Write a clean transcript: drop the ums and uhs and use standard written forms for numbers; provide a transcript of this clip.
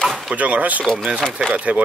고정을 할 수가 없는 상태가 돼버린.